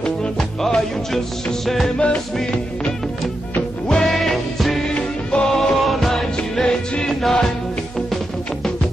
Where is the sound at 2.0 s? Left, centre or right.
Left.